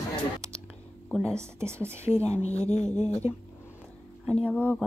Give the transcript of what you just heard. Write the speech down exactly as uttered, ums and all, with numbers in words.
गुन्डा जस्तो। त्यसपछि फेरि हामी हेऱ्यो हेऱ्यो हेऱ्यौँ। अनि अब।